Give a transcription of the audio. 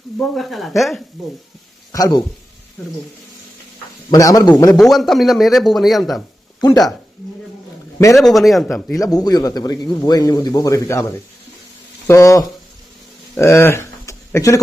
বউ একটা লাগে। হ্যাঁ? বউ। খার বউ? তোর বউ। মানে আমার বউ, মানে বউ আনতাম না মেয়েরে বউ বানাই আনতাম? কোনটা? মেয়েরে বউ বানাই আনতাম। ইলা বউ কইও না, পরে কি বউ এমনি দিব পরে ফিটা আমারে। তো অ্যাকচুয়ালি।